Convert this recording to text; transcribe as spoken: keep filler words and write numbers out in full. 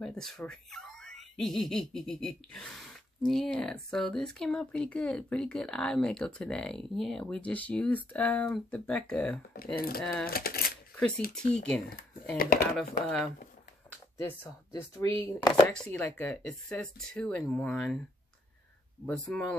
Wear this for real. Yeah, so this came out pretty good. Pretty good eye makeup today. Yeah, we just used um, the Becca and uh, Chrissy Teigen, and out of uh, this, this three, it's actually like a, it says two in one, but it's more